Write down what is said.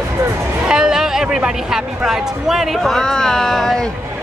Hello, everybody. Happy Pride 2014. Hi.